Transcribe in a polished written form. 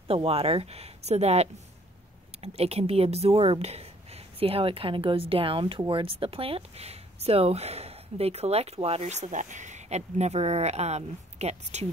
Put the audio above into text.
the water so that it can be absorbed. See how it kind of goes down towards the plant? So they collect water so that it never gets too